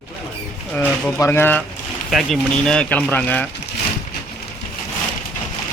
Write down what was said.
இப்போ பாருங்கள், பேக்கிங் பண்ணிக்கின்னு கிளம்புறாங்க.